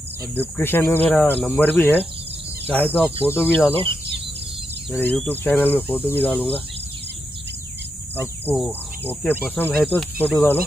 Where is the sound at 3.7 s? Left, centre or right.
Centre.